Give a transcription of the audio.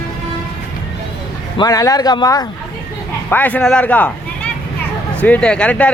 அம்மா நல்லா இருக்காம்மா? பாயசம் நல்லா இருக்கா? ஸ்வீட்டு கரெக்டாக.